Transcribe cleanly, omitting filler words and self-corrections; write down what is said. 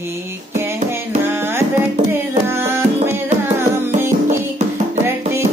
कहना रट राम राम की रट।